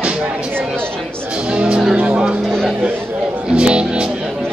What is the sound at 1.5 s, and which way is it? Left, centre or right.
Music, centre.